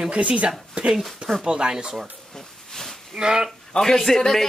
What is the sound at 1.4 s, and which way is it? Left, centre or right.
Speech, right.